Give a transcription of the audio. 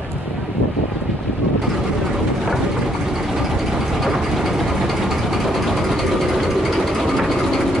(no speech)